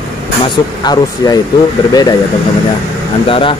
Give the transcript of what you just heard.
Masuk arusnya itu berbeda ya teman-teman ya, antara.